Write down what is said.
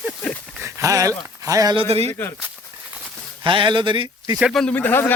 Hi hi hello तरी, hi hello तरी. T shirt पण तुम्ही तसाच.